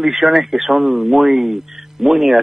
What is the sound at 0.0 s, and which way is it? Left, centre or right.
A man's voice, centre.